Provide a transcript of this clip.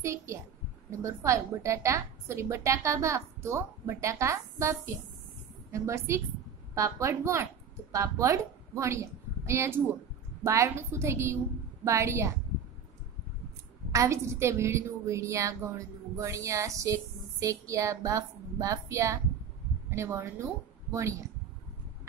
શેક્યા. Number 5, બટાકા બાફ, તો બટાકા બાફ્યા. નંબર 6, પાપડ વણ, તો પાપડ વણ્યા. અહીંયા જુઓ, બાળનું શું થઈ ગયું? બાળિયા. આવી જ રીતે વીણનું વીણ્યા, ગણનું ગણ્યા, શેકનું શેક્યા, બાફનું બાફ્યા અને વણનું વણ્યા.